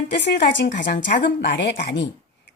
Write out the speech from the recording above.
뜻을 가진 가장 작은 말의 단위.